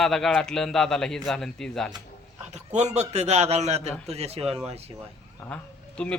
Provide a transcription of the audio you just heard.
दादा गळाटलं आणि दादाला हे झालं आणि ते झालं. आता कोण बघतंय दादा ना तर तुझ्याशिवाय आणि माझ्याशिवाय? हा, तुम्ही.